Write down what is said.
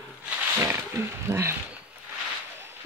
Ya, nah.